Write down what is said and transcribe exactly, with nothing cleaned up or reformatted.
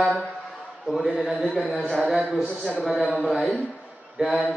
Kemudian dilanjutkan dengan syahadat khususnya kepada mempelai dan.